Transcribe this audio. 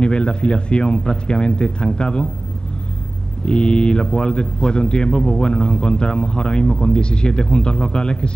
Nivel de afiliación prácticamente estancado, y lo cual después de un tiempo, pues bueno, nos encontramos ahora mismo con 17 juntas locales que